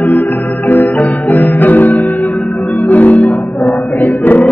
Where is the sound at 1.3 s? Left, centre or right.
Left.